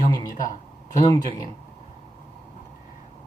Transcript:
형입니다. 전형적인.